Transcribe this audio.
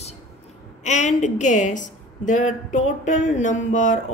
And guess the total number.